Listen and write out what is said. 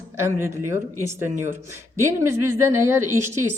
Emrediliyor, isteniyor. Dinimiz bizden eğer işçi.